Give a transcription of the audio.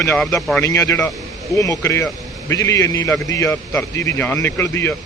پنجاب دا پانی آ جیہڑا، اوہ مک رہیا، بجلی اینی لگدی آ، دھرتی دی جان نکلدی آ۔